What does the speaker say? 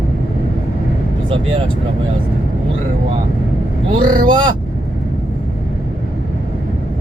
Pozabierać prawo jazdy. Kurwa. Kurwa!